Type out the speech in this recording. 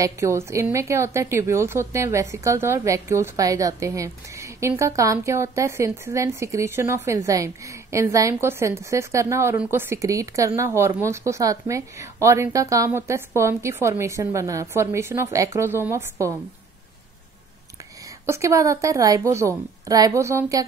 Vacuoles. इनमें क्या होता है, ट्यूब्यूल्स होते हैं, वेसिकल्स और वैक्यूल्स पाए जाते हैं। इनका काम क्या होता है, synthesis and secretion of enzyme, enzyme को सिंथेसिस करना और उनको सिक्रीट करना, हार्मोन्स को साथ में। और इनका काम होता है स्पर्म की formation banana, formation of acrosome of sperm. उसके बाद आता है राइबोसोम। राइबोसोम क्या